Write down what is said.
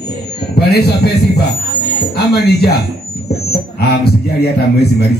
Bwana Yesu apewe sifa. Ama ni njaa? Ah, msijali hata mwezi maliza.